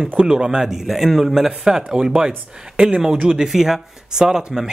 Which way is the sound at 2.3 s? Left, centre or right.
Right.